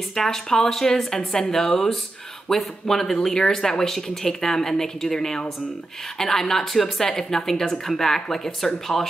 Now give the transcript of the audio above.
Stash polishes and send those with one of the leaders. That way she can take them and they can do their nails, and I'm not too upset if nothing doesn't come back. Like if certain polish